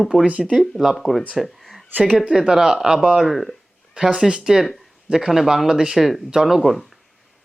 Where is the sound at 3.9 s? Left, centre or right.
Right.